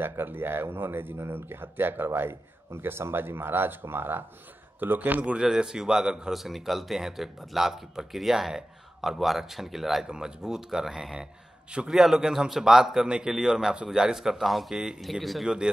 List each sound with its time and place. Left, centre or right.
0.0 s speech: right
4.7 s a man's voice: right
5.4 s speech: centre
6.3 s speech: centre
10.0 s speech: centre
15.4 s speech: centre